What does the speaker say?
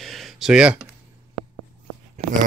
So yeah.